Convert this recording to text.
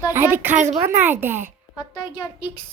Hadi kazma nerede? Hatta gel X.